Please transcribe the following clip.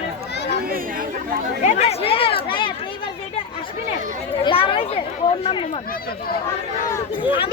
এইবার যেটা আসবি না, তার হয়েছে ওর নাম নোমান।